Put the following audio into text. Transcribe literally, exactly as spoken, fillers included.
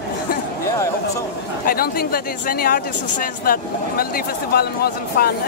Yeah, I hope so. I don't think that there's any artist who says that Melodifestivalen wasn't fun.